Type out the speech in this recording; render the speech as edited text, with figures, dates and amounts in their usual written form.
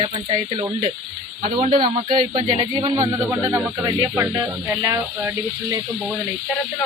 പഞ്ചായത്തിലുണ്ട്. അതുകൊണ്ട് നമുക്ക് ഇപ്പം ജലജീവൻ വന്നതുകൊണ്ട് നമുക്ക് വലിയ ഫണ്ട് എല്ലാ ഡിവിഷനിലേക്കും പോകുന്നില്ല. ഇത്തരത്തിലുള്ള.